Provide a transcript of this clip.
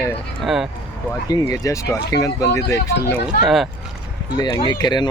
Walking, just walking ಅಂತ ಬಂದಿದ್ದೆ actually ನಾವು. ಇಲ್ಲಿ ಹಂಗೆ ಕೆರೆ.